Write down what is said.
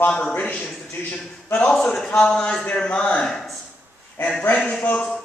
Proper British institutions, but also to colonize their minds. And frankly, folks,